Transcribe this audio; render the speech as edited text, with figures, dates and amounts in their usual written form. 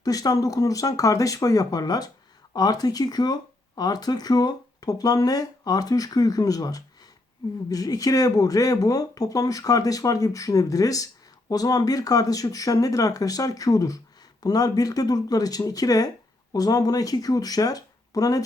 Dıştan dokunursan kardeş payı yaparlar. Artı 2Q artı Q toplam ne? Artı 3Q yükümüz var. 2R bu, R bu. Toplam 3 kardeş var gibi düşünebiliriz. O zaman bir kardeşe düşen nedir arkadaşlar? Q'dur. Bunlar birlikte durdukları için 2R. O zaman buna 2Q düşer. Buna ne